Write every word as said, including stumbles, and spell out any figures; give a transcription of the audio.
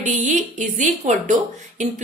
D E is equal to in.